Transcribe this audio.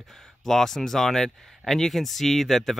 blossoms on it, and you can see that the